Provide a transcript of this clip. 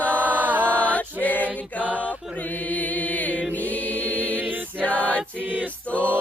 Козаченька при місяці.